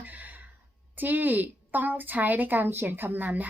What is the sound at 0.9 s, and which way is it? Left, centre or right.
A woman's voice, right.